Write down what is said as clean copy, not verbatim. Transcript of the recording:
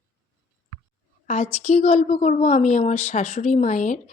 আজকে গল্প করব আমি আমার শাশুড়ি মায়ের।